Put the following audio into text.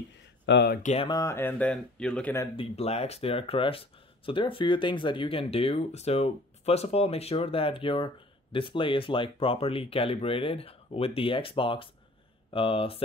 Gamma, and then you're looking at the blacks, they are crushed. So there are a few things that you can do. So first of all, make sure that your display is like properly calibrated with the Xbox.